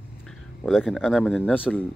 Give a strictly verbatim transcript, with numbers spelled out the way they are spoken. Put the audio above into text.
ولكن أنا من الناس.